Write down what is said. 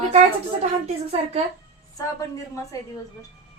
काय चटचट हाणतेस सारखं? साबण निरमाच आहे दिवसभर.